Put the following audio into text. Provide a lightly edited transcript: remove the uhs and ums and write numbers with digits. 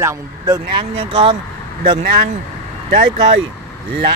Lòng đừng ăn nha con, đừng ăn trái cây là.